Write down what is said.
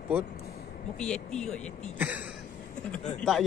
Put. Mungkin Yeti kot, Yeti. Tak.